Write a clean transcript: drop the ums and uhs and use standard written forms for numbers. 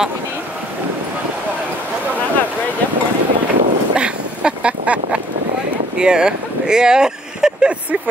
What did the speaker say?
Yeah. Yeah. Super.